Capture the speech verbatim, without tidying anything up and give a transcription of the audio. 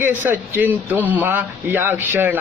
सचिन तुम्हा या क्षणा.